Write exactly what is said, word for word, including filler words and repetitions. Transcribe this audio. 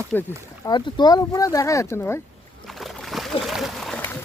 পেয়েছি। আর একটু তোর উপরে দেখা যাচ্ছে না ভাই।